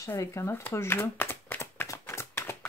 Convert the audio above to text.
Avec un autre jeu.